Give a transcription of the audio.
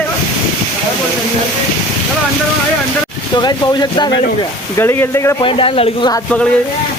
तो काय पाहू शकता, गळी गेलते इकडे पॉईंट आहे, लड़की को हाथ पकड़ के.